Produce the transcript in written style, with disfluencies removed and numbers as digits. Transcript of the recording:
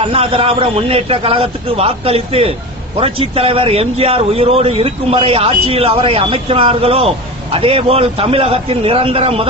அண்ணா திராவிட முன்னேற்ற கழகத்துக்கு வாக்களித்து புரட்சித் தலைவர் எம்ஜிஆர் உயிரோடு இருக்கும் வரை ஆட்சியில் அவரை அமைக்கிறார்களோ, அதேபோல் தமிழகத்தின் நிரந்தர.